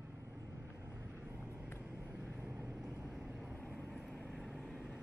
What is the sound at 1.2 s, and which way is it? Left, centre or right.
Vehicle, right.